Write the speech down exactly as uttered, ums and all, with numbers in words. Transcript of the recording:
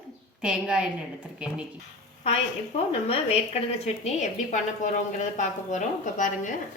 தேங்காய் எண்ணெய் எடுத்திருக்கேன் இன்றைக்கி. ஹாய், இப்போது நம்ம வேர்க்கடலை சட்னி எப்படி பண்ண போகிறோங்கிறத பார்க்க போகிறோம். இப்போ பாருங்கள்.